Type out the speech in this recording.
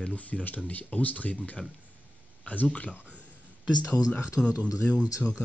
Der Luftwiderstand nicht austreten kann. Also klar, bis 1800 Umdrehungen ca.